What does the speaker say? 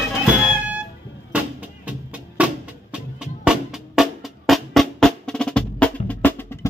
(no speech)